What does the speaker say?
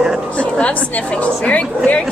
She loves sniffing. She's very, very